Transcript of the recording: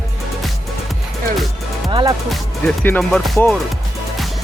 4. Jersey number 4.